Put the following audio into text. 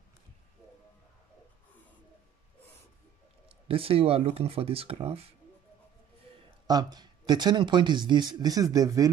Let's say you are looking for this graph. The turning point is this. This is the value.